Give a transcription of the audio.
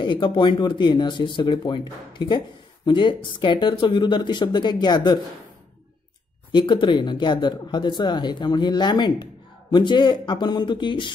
एका पॉईंटवरती येणं, असे सगळे पॉईंट. ठीक आहे. म्हणजे स्कॅटरचा विरुद्धार्थी शब्द काय? गॅदर, एकत्र येणं, गॅदर हा त्याचा आहे. त्यामुळे हे लॅमेंट म्हणजे आपण म्हणतो की.